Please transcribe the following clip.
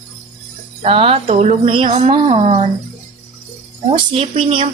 Ah, tulog na iyang amahan. Oh, sleepy ni ang.